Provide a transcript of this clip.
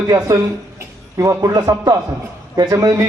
असेल किंवा कुठला सप्ताह असेल, त्याच्यामध्ये मी.